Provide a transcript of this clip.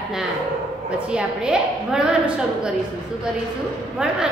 પ્રાર્થના. પછી આપણે ભણવાનું શરૂ કરીશું. શું કરીશું? ભણવાનું.